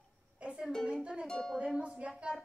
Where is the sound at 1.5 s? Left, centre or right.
Right.